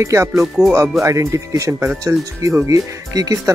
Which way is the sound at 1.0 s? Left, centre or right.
Right.